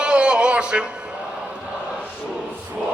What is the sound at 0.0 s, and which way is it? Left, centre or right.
Music, centre.